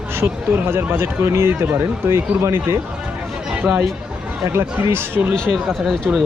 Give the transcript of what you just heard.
70,000 budget করে নিয়ে যেতে পারেন। তো এই কুরবানিতে প্রায় 1,30,000-40-এর কাছাকাছি চলে যাবে।